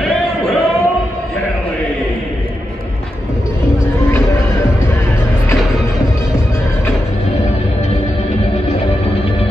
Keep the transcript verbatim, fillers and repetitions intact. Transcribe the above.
Aaron Kelly.